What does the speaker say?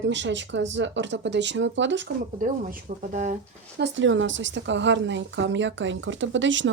Мішечка з ортопедичними подушками, подивимося, що випадає. На столі у нас ось така гарненька, м'якенька ортопедична.